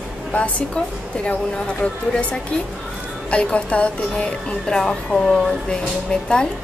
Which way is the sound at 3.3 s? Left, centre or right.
Left.